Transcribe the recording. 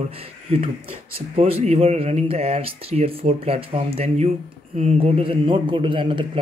YouTube. Suppose you are running the ads 3 or 4 platform, then you go to the not go to the another platform.